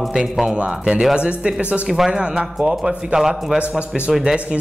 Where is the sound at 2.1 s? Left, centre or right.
Right.